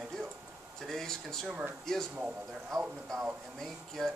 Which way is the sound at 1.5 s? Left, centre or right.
Centre.